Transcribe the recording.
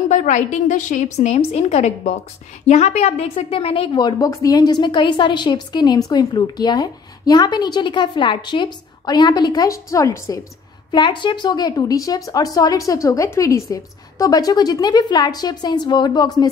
By writing the shapes names in correct box. यहाँ पे आप देख सकते हैं मैंने एक वर्ड बॉक्स दिया है जिसमें कई सारे शेप्स के नेम्स को इंक्लूड किया है। यहाँ पे नीचे लिखा है फ्लैट शेप्स और यहाँ पे लिखा है solid shapes. Flat shapes हो गए 2D shapes और सॉलिड शेप्स हो गए 3D shapes. तो बच्चों को जितने भी फ्लैट शेप्स हैं इस वर्ड बॉक्स में।